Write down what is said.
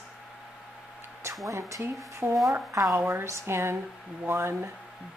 24 hours in one